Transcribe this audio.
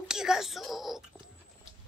के गर्छु?